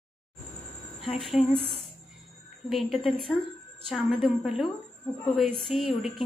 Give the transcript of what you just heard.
Hi friends, ఇవేంటో తెలుసా? చామదుంపలు ఉప్పు వేసి.